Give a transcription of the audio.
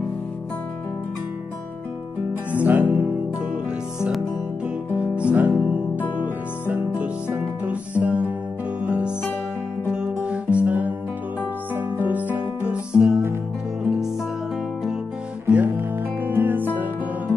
Santo es santo, santo es santo, santo, santo es santo, santo, santo, santo, santo es santo, Yahweh Sabaoth.